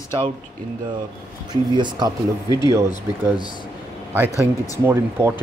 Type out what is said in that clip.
Out in the previous couple of videos because I think it's more important.